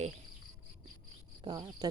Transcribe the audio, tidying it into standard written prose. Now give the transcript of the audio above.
ก็